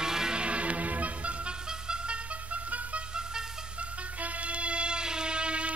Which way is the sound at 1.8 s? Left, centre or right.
Right.